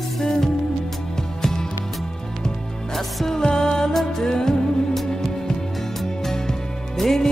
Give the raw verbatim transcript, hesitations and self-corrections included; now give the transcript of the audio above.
Nasıl ağladım. Beni.